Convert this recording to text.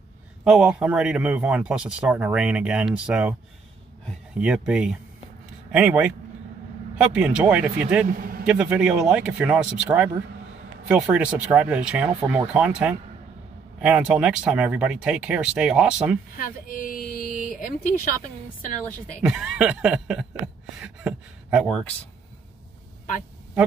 Oh well, I'm ready to move on. Plus it's starting to rain again, so yippee. Anyway, hope you enjoyed. If you did, give the video a like. If you're not a subscriber, feel free to subscribe to the channel for more content. And until next time, everybody, take care, stay awesome. Have a empty shopping center-licious day. That works. Bye.